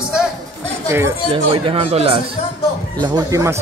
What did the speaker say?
Que les voy dejando las últimas.